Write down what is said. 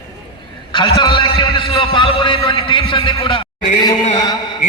Cultural activities లో పాల్గొనేటువంటి teams అన్ని కూడా. ఏమున్నా.